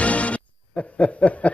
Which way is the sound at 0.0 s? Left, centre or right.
Left.